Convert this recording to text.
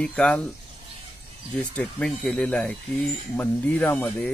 मी काल जे स्टेटमेंट केलेलं आहे की मंदिरामध्ये.